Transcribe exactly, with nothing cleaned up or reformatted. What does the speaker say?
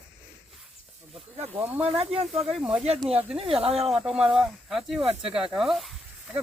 ભત્રીજા, ગામમાં ના જઈએ ને તો કઈ મજા જ નહીં આવતી ને વહેલા વહેલા ઓટો મારવા. સાચી વાત છે કાકા હો. કાકા.